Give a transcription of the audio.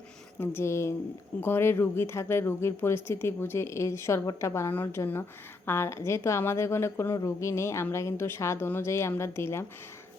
যে ঘরে রুগী থাকলে রুগীর পরিস্থিতি বুঝে এই শরবতটা বানানোর জন্য। আর যেহেতু আমাদের ঘরে কোনো রুগী নেই, আমরা কিন্তু স্বাদ অনুযায়ী আমরা দিলাম।